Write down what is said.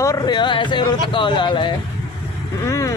Ya, ese urung teko soalnya.